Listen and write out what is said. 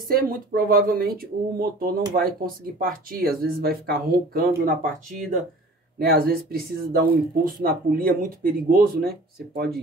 Muito provavelmente o motor não vai conseguir partir, às vezes vai ficar roncando na partida, né? Às vezes precisa dar um impulso na polia, muito perigoso, né? Você pode